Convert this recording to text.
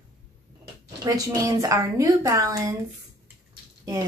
Which means our new balance is